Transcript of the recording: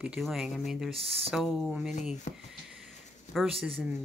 Be doing. I mean, there's so many verses and